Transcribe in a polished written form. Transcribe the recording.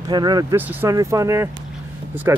Panoramic Vista sunroof on there. This guy